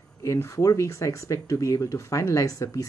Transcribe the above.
In 4 weeks, I expect to be able to finalize the PC.